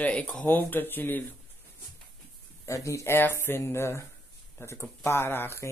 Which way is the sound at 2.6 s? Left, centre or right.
Left.